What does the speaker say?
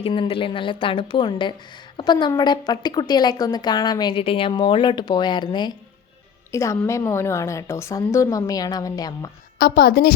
ുണ്ടല്ലേ, നല്ല തണുപ്പുമുണ്ട്. അപ്പം നമ്മുടെ പട്ടിക്കുട്ടികളെയൊക്കെ ഒന്ന് കാണാൻ വേണ്ടിയിട്ട് ഞാൻ മുകളിലോട്ട് പോയായിരുന്നേ. ഇത് അമ്മയും മോനുമാണ് കേട്ടോ. സന്തൂർ മമ്മിയാണ് അവന്റെ അമ്മ. അപ്പോൾ അതിന്.